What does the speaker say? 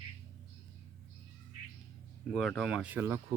গোড়াটাও মাশাআল্লাহ খুব।